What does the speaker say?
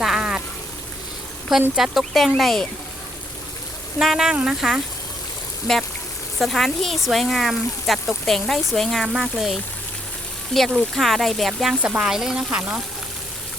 ะอาด เพิ่นจะตกแต่งได้ น่านั่งนะคะ แบบสถานที่สวยงามจัดตกแต่งได้สวยงามมากเลย เรียกลูกค้าได้แบบอย่างสบายเลยนะคะเนาะ